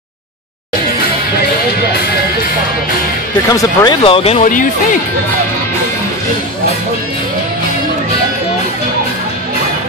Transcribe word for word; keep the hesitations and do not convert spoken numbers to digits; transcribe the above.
Here comes the parade, Logan. What do you think?